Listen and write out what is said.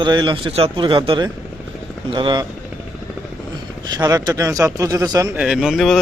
এই লঞ্চটি চাঁদপুর ঘাট ধরে। যারা 8:30 টাইমে চাঁদপুর যেতে চান, এই নন্দীবাজার।